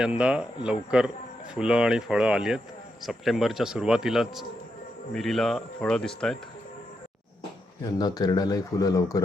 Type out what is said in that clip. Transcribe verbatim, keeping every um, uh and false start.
यंदा लवकर फुलं आणि फळं आली आहेत. सप्टेंबरच्या सुरुवातीलाच मिरीला फळं दिसत आहेत. यंदा तेरड्यालाही फुलं लवकर.